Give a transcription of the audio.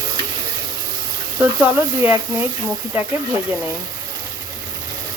তো চলো 2-1 মিনিট মুখিটাকে ভেজে নেই।